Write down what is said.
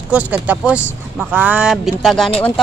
Kos, kag tapos makabenta gani 1,000.